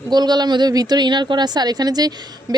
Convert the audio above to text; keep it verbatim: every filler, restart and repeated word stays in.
গোল গলার মধ্যে ভিতরে ইনার করা আছে। আর এখানে যে।